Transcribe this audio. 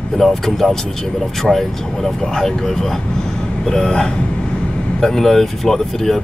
You know, I've come down to the gym and I've trained when I've got a hangover. But let me know if you've liked the video.